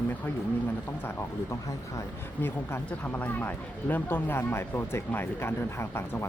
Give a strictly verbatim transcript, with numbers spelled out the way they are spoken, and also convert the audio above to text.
ไม่ค่อยอยู่มีเงินจะต้องจ่ายออกหรือต้องให้ใคร มีโครงการที่จะทำอะไรใหม่ เริ่มต้นงานใหม่โปรเจกต์ใหม่หรือการเดินทางต่างจังหวัด